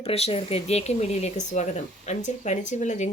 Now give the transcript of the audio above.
പ്രേക്ഷകർക്ക് JK മീഡിയയിലേക്ക് സ്വാഗതം. അഞ്ചൽ പനച്ചിവിള.